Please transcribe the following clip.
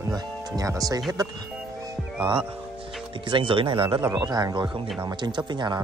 Mọi người, chủ nhà đã xây hết đất rồi. Đó. Thì cái ranh giới này là rất là rõ ràng rồi, không thể nào mà tranh chấp với nhà nào.